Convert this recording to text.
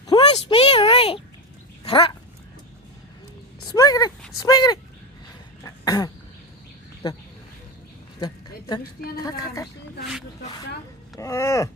Smigri.